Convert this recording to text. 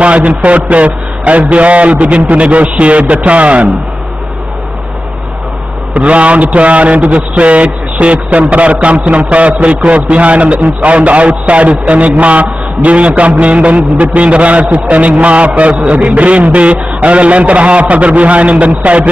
Is in fourth place as they all begin to negotiate the turn. Round the turn into the straight, Sheikh's Emperor comes in on first, very close behind on the outside is Enigma, giving a company in between the runners is Enigma, Green Bay, another length and a half further behind in the inside.